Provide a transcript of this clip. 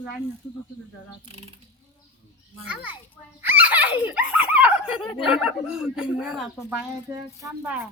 তো বাইরে কান্দা।